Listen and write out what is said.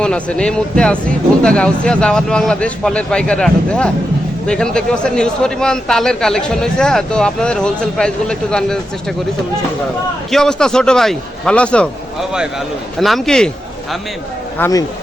কেমন আছেন? এই মুহূর্তে আছি ভুলতা গাউসিয়া জাপান বাংলাদেশ ফলের পাইকারি আড়তে। হ্যাঁ, তো এখান থেকে হচ্ছে নিউজ পরিমাণ তালের কালেকশন হয়েছে। হ্যাঁ, তো আপনাদের হোলসেল প্রাইসগুলো একটু জানার চেষ্টা করি, চলুন শুরু করা যাক। কি অবস্থা ছোট ভাই, ভালো আছো? হ্যাঁ ভাই, ভালো। নাম কি? হামিম। আমিন।